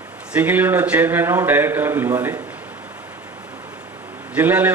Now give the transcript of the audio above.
Single window chairman, director పిలవాలి. జిల్లా.